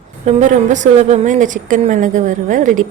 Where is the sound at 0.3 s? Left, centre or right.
Right.